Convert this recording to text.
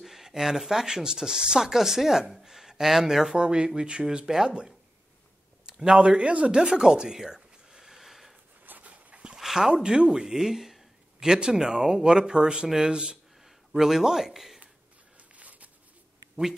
and affections to suck us in, and therefore we choose badly. Now, there is a difficulty here. How do we get to know what a person is really like? We